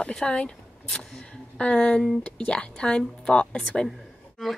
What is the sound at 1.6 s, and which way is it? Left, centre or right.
Speech, left.